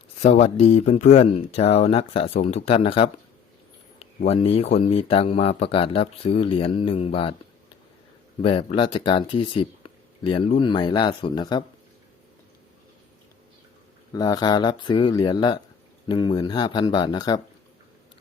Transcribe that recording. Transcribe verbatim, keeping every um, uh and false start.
สวัสดีเพื่อนๆ ชาวนักสะสมทุกท่านนะครับ วันนี้คนมีตังมาประกาศรับซื้อเหรียญหนึ่งบาท แบบรัชกาลที่ สิบ เหรียญรุ่นใหม่ล่าสุดนะครับ ราคารับซื้อเหรียญละ หมื่นห้าพัน บาทนะครับ